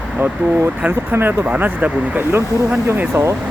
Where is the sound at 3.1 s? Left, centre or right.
Right.